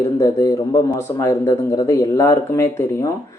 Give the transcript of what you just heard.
இருந்தது, ரொம்ப மோசமாக இருந்ததுங்கிறது எல்லாருக்குமே தெரியும்.